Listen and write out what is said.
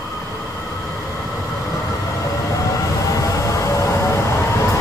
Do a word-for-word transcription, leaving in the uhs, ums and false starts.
(no speech)